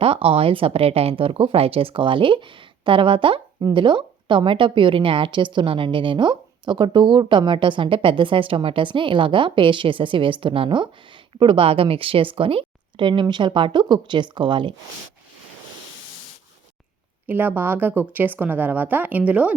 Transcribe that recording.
Oil separate అయ్యేంత వరకు fry చేసుకోవాలి. తర్వాత ఇందులో టొమాటో ప్యూరీని యాడ్ చేస్తున్నానండి నేను. ఒక 2 టొమాటోస్ అంటే పెద్ద సైజ్ టొమాటోస్ని ఇలాగా పేస్ట్ చేసేసి వేస్తున్నాను. ఇప్పుడు బాగా మిక్స్ చేసుకొని 2 నిమిషాల పాటు కుక్ చేసుకోవాలి. ఇలా బాగా కుక్ చేసుకున్న తర్వాత ఇందులో